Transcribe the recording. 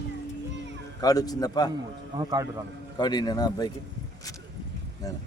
Card వచ్చిందప్ప? Card రాలేదు. Card ఈయన అబ్బాయికి. నాన్న.